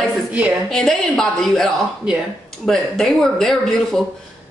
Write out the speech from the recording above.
Laces. Yeah. And they didn't bother you at all. Yeah. But they were beautiful.